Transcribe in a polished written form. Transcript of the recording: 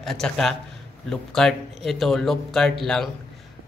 At saka loop card. Ito loop card lang.